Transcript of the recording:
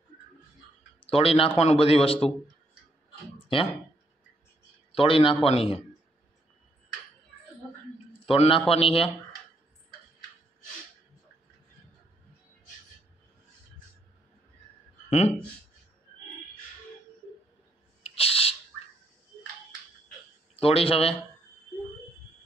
તોડી નાખવાનું બધી વસ્તુ. હે, તોડી નાખવાની છે, તોડી નાખવાની છે. હમ, તોડીશ હવે.